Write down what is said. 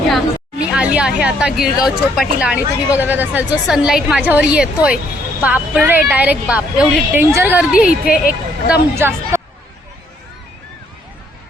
मी आली आहे आता गिरगाव चौपाटीला आणि तुम्ही बघत असाल जो सनलाईट माझ्यावर येतोय, बापरे, डायरेक्ट बाप, एवढी डेंजर गर्दी आहे इथे एकदम जास्त.